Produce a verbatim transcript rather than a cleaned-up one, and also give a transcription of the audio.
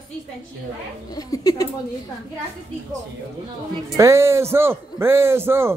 Sí, están chidas. Están bonitas. Gracias, Tico. Beso, beso.